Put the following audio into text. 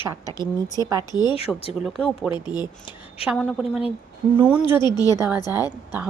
শাকটাকে নিচে পাঠিয়ে সবজিগুলোকে উপরে দিয়ে সামান্য পরিমাণে নুন যদি দিয়ে দেওয়া যায় তাহলে।